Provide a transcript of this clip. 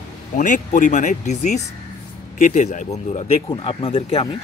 অনেক পরিমাণে ডিজিজ কেটে যায়। বন্ধুরা দেখুন, আপনাদেরকে আমি